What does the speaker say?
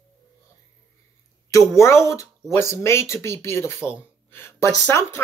The world was made to be beautiful, but sometimes